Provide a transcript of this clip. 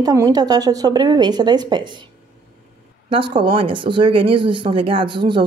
Aumenta muito a taxa de sobrevivência da espécie. Nas colônias, os organismos estão ligados uns aos